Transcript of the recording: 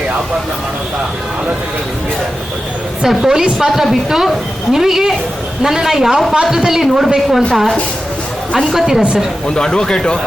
ಯಾವ ಪಾತ್ರ ಮಾಡುವಂತ ಆಲೋಚನೆಗಳು ನಿಮಗಿದೆ? ಸರ್, ಪೊಲೀಸ್ ಪಾತ್ರ ಬಿಟ್ಟು ನಿಮಗೆ ನನ್ನನ್ನು ಯಾವ ಪಾತ್ರದಲ್ಲಿ ನೋಡಬೇಕು ಅಂತ ಅನ್ಕೋತೀರಾ ಸರ್? ಒಂದು ಅಡ್ವೊಕೇಟು.